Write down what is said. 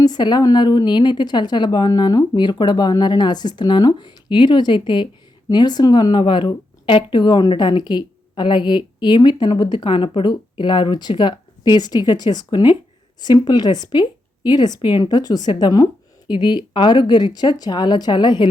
Friends, ఎలా ఉన్నారు? నేనైతే చాలా చాలా బాగున్నాను. మీరు కూడా బాగున్నారని ఆశిస్తున్నాను. ఈరోజైతే నీరసంగా ఉన్నవారు యాక్టివ్గా ఉండటానికి, అలాగే ఏమీ తినబుద్ధి కానప్పుడు ఇలా రుచిగా టేస్టీగా చేసుకునే సింపుల్ రెసిపీ. ఈ రెసిపీ ఏంటో చూసేద్దాము. ఇది ఆరోగ్యరీత్యా చాలా చాలా.